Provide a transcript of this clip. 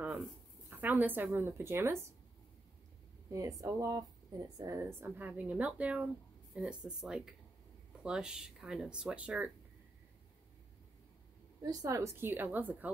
I found this over in the pajamas, and it's Olaf, and it says, I'm having a meltdown, and it's this like plush kind of sweatshirt. I just thought it was cute. I love the color.